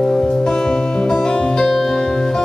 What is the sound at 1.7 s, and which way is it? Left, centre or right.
Music, centre.